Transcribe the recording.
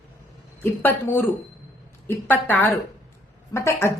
23, 26 ಮತ್ತೆ.